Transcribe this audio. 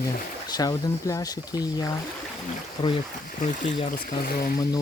Ще один пляж, про який я розказував минулого.